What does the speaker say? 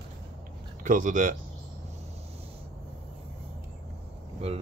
because of that. But